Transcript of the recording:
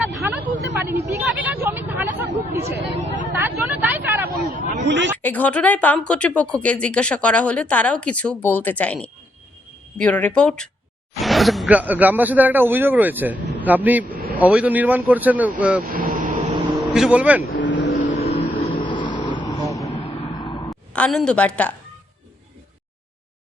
ধানও তুলতে পারিনি, বিঘা বিঘা জমি ধানে সব ঢুকতিছে, তার জন্য তাই কারা বলুন। এই ঘটনায় পাম্প কর্তৃপক্ষকে জিজ্ঞাসা করা হলে তারাও কিছু বলতে চায়নি। Bureau report. আচ্ছা, গ্রামবাসীদের একটা অভিযোগ রয়েছে, আপনি অবৈধ নির্মাণ করছেন, কিছু বলবেন? আনন্দবার্তা।